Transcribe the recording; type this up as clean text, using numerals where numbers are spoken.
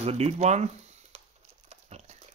The lead one.